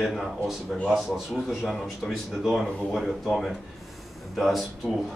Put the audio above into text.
Jedna osoba je glasala suzdržano, što mislim da dovoljno govori o tome da su tu.